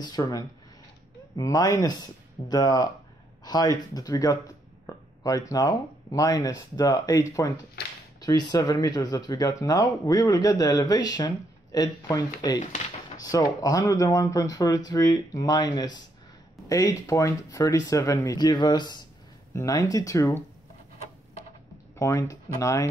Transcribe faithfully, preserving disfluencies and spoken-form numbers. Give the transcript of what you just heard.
Instrument minus the height that we got right now, minus the eight point three seven meters that we got now, we will get the elevation at point A. So a hundred and one point four three minus eight point three seven meters give us ninety-two point nine.